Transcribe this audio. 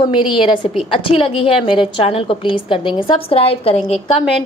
मेरी ये रेसिपी अच्छी लगी है, मेरे चैनल को प्लीज़ कर देंगे सब्सक्राइब, करेंगे कमेंट।